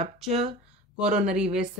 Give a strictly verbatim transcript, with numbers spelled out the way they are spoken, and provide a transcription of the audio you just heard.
Rupture, coronary vessel.